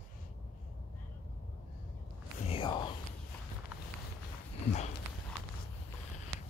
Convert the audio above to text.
Jó. Na.